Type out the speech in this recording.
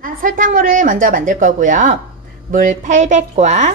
설탕물을 먼저 만들 거고요. 물 800과